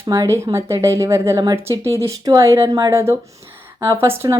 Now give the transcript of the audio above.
ಮಾಡಿ ಮತ್ತು ಡೈಲಿ ವೇರ್ದೆಲ್ಲ ಮಡ್ಚಿಟ್ಟು ಇದಿಷ್ಟು ಐರನ್ ಮಾಡೋದು. ಫಸ್ಟು ನಾನು.